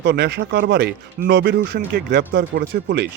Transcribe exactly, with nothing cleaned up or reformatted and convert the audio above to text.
নেশা কারবারে নবীর হোসেনকে গ্রেপ্তার করেছে পুলিশ।